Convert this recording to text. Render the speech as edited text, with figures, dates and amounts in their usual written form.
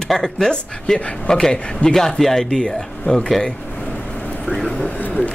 Darkness. Yeah, okay, you got the idea. Okay. Freedom of conviction.